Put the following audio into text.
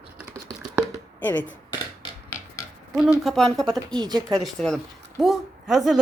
Evet. Bunun kapağını kapatıp iyice karıştıralım. Bu hazırladığımız